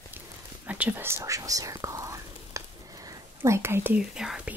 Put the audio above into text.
much of a social circle like I do. There are people.